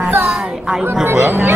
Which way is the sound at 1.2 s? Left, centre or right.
Right.